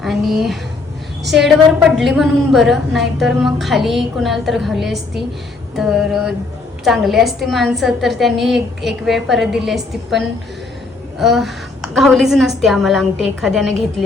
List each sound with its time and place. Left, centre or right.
0.0 s a woman's voice: centre